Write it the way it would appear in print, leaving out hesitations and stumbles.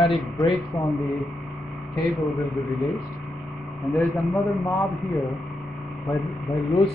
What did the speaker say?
Pneumatic brakes on the cable will be released. And there is another knob here. By